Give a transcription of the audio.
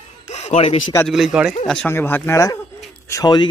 করে, বেশি কাজগুলোই করে, তার সঙ্গে ভাগনারা সহযোগিতা।